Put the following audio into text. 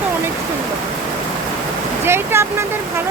অনেক সুন্দর। যেইটা আপনাদের ভালো।